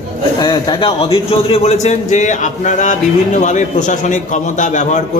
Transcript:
দাদা, অধীর চৌধুরী বলেছেন যে আপনারা বিভিন্নভাবে প্রশাসনিক ক্ষমতা ব্যবহার করে।